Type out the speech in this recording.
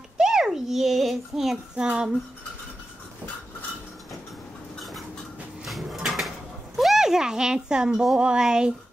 There he is, handsome. There's a handsome boy.